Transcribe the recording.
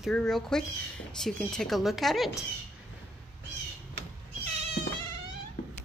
Through real quick so you can take a look at it.